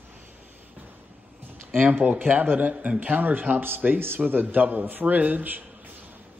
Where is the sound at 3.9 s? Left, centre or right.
Right.